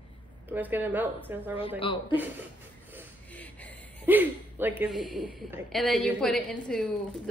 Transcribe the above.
It's gonna melt. It's gonna start melting. Oh. Like, and then you put it into.